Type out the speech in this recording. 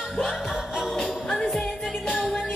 어느새 저기 너와.